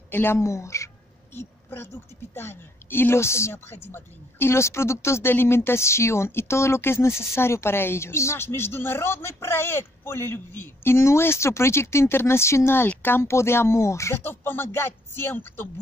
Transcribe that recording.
El amor. И продукты питания. Y los productos de alimentación y todo lo que es necesario para ellos. И наш международный проект «Поле любви». Y nuestro proyecto internacional Campo de Amor. Готов помогать тем, кто